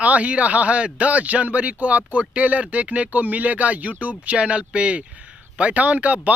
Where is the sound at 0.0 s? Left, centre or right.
Right.